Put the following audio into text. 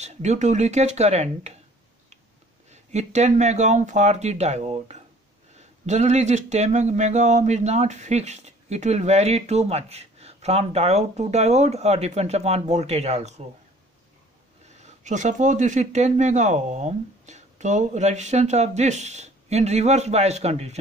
Due to leakage current is 10 megaohm for the diode. Generally this 10 megaohm is not fixed, it will vary too much from diode to diode or depends upon voltage also. So suppose this is 10 megaohm, so resistance of this in reverse bias condition.